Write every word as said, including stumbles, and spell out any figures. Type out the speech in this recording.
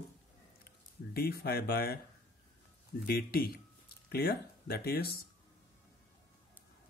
D phi by D T. Clear? That is.